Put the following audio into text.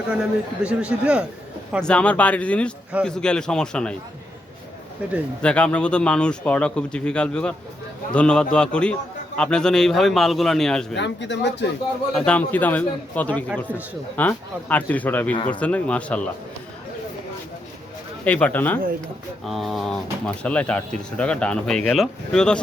কারণে আমি একটু বেশি বেশি দিয়ে যে আমার বাড়ির জিনিস কিছু গেলে সমস্যা নাই। এটাই। যাক, আপনার মতো মানুষ পাওয়াটা খুব ডিফিকাল্ট ব্যাপার। ধন্যবাদ, দোয়া করি আপনার জন্য এইভাবে মালগুলা নিয়ে আসবেন। দাম কি দাম বেচছে? আর দাম কি দামে কত বিক্রি করছেন? হ্যাঁ, 3800 টাকা বিক্রি করছেন নাকি? মার্শাল্লাহ। এই পাটটা না? মার্শাল্লাহ, এটা 3800 টাকা ডান হয়ে গেল। প্রিয় দর্শক।